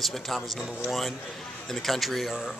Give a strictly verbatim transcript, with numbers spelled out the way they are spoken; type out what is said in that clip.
Spent time as number one in the country or,